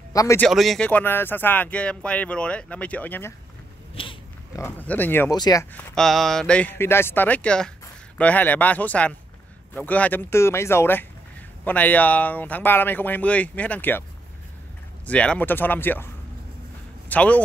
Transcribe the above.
50 triệu thôi nhỉ, cái con xa xa kia em quay vừa rồi đấy, 50 triệu anh em nhé. Đó, rất là nhiều mẫu xe. Đây Hyundai Starex đời 203 số sàn, động cơ 2.4 máy dầu đây. Con này tháng 3 năm 2020 mới hết đăng kiểm. Rẻ lắm, 165 triệu. 6 chỗ.